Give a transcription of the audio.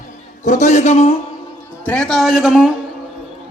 కృతయుగము, త్రేతాయుగము.